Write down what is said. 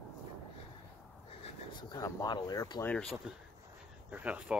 Some kind of model airplane or something. They're kind of far.